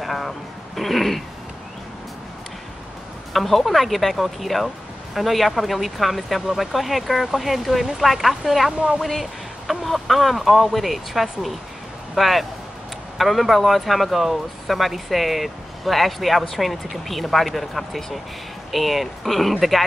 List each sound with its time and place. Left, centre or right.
0.0 s music: centre
0.7 s speech: centre
3.3 s speech: centre
8.7 s speech: right
9.0 s speech: centre